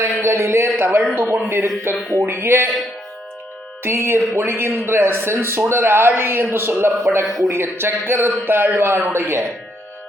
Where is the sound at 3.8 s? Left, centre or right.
Right.